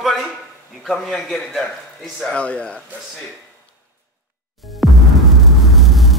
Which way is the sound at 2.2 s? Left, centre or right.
Centre.